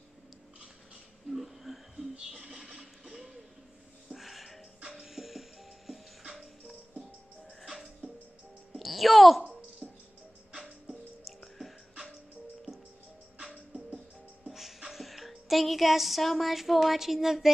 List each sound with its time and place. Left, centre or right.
1.3 s a sound: centre
4.1 s music: centre
7.6 s music: centre
8.7 s a sound: centre
9.8 s music: centre
11.4 s music: centre
14.5 s music: centre